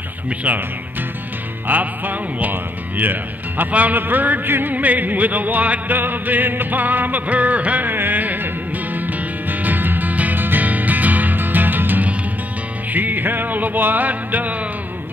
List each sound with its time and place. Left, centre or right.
0.5 s music: right
1.7 s music: right